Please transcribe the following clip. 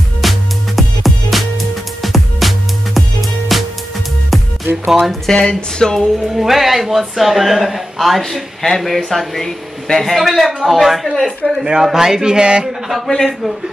Content. So hey, what's up? आज है मेरे साथ मेरी बहन और मेरा भाई भी है।